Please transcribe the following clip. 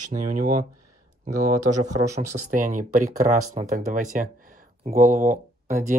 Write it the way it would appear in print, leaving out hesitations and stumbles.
И у него голова тоже в хорошем состоянии. Прекрасно. Так, давайте голову наденем.